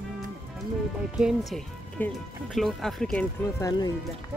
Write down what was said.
Anoida kente cloth, African cloth anoida.